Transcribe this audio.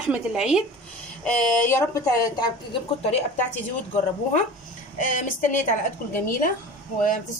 لحمه العيد. يا رب تعجبكم الطريقة بتاعتي دي وتجربوها. مستنيه تعليقاتكم الجميلة، وما.